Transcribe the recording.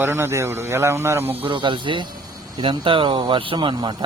వరుణ దేవుడు ఎలా ఉన్నారు ముగ్గురు కలిసి. ఇదంతా వర్షం అన్నమాట.